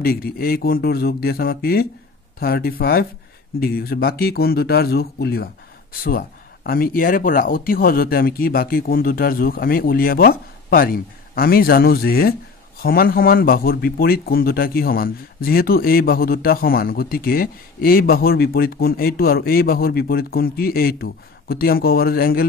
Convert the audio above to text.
Degree. এই কোণটোৰ জোখ দি আছে আমাক কি? 35 ডিগ্ৰী। বাকী কোণ দুটাৰ জোখ উলিওৱা। চোৱা, আমি ইয়াৰে পৰা অতি সহজতে আমি কি বাকী কোণ দুটাৰ জোখ আমি উলিয়াব পাৰিম। আমি জানো যে সমান সমান বাহুৰ বিপৰীত কোণ দুটা কি সমান। যিহেতু এই বাহু দুটা সমান, গতিকে এই বাহুৰ বিপৰীত কোণ এইটো আৰু এই বাহুৰ বিপৰীত কোণ কি এইটো। গতিকে আমি ক'ব পাৰোঁ যে এংগেল।